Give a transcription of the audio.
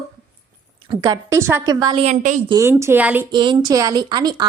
గట్టి షాక్ ఇవ్వాలి అంటే ఏం చేయాలి, ఏం చేయాలి అని.